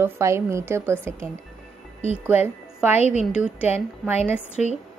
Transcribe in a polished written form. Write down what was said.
5 meter per second equal 5 into 10 minus 3.